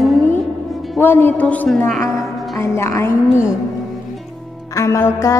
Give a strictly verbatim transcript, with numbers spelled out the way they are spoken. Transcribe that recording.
Walitusna'a ala aini. Amalkan.